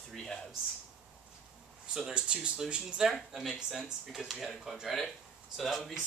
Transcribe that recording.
3 halves. So there's two solutions there. That makes sense because we had a quadratic. So that would be